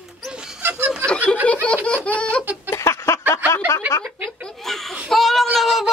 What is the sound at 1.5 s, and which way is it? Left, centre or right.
Laughter, left.